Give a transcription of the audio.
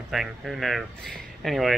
Thing. Who knew? Anyway.